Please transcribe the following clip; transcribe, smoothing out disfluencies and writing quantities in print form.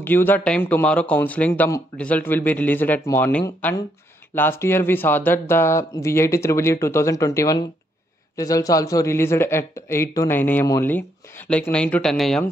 Give the time tomorrow counseling, the result will be released at morning. And last year we saw that the VITEEE 2021 results also released at 8 to 9 a.m. only, like 9 to 10 a.m.